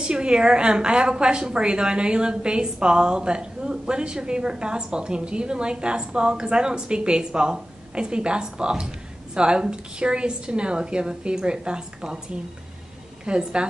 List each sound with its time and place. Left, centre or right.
0.0 s a woman's voice: right
13.2 s a woman's voice: right